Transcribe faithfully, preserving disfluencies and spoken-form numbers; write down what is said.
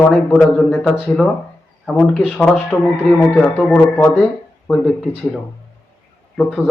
অনেক বড় একজন নেতা ছিল, এমনকি স্বরাষ্ট্রমন্ত্রীর মতো এত বড় পদে ওই ব্যক্তি ছিল। লুৎফুজ্জামান।